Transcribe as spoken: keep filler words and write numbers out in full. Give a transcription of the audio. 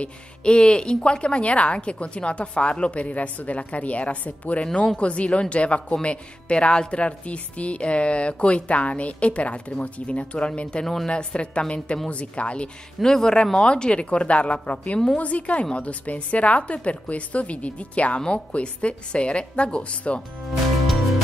E in qualche maniera ha anche continuato a farlo per il resto della carriera, seppure non così longeva come per altri artisti eh, coetanei e per altri motivi naturalmente non strettamente musicali. Noi vorremmo oggi ricordarla proprio in musica, in modo spensierato, e per questo vi dedichiamo queste sere d'agosto.